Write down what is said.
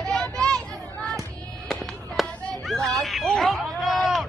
Get out. Oh.